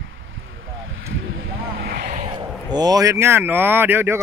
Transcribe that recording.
โอ้ เฮ็ดงานเนาะ เดี๋ยว